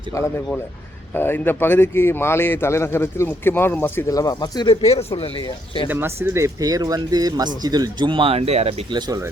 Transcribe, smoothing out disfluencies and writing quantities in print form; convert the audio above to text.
வழமை போல இந்த பகுதிக்கு மாலையை தலைநகரத்தில் முக்கியமான ஒரு மஸ்ஜித் அல்லவா? மஸ்ஜிதுடைய பேரை சொல்லலையே. இந்த மஸ்ஜிதுடைய பேர் வந்து மஸ்ஜிதுல் ஜும்மா என்று அரபிக்கில் சொல்றது.